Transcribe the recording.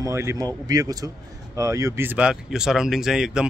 अहिले म उभिएको छु। यो बिच भाग, यो सराउन्डिङ चाहिँ एकदम।